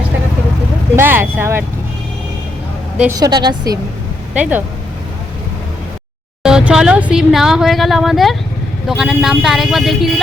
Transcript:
ব্যাস, আবার কি, 150 টাকার সিম, তাই তো? তো চলো, সিম নেওয়া হয়ে গেল আমাদের। দোকানের নামটা আরেকবার দেখিয়ে দিলাম।